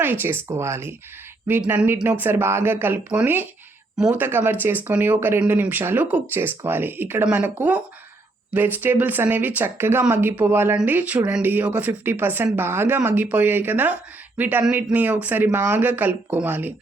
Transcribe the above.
Fry చేసుకోవాలి. వీటిని అన్నిటిని ఒకసారి బాగా కలుపుకొని మూత కవర్ చేసుకొని ఒక 2 నిమిషాలు కుక్ చేసుకోవాలి. ఇక్కడ మనకు వెజిటేబుల్స్ అనేవి చక్కగా మగ్గిపోవాలండి. చూడండి, ఒక 50% బాగా మగ్గిపోయాయి కదా. వీటన్నిటిని ఒకసారి బాగా కలుపుకోవాలి.